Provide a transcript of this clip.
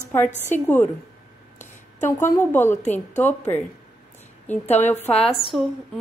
Transporte seguro. Então, como o bolo tem topper, então eu faço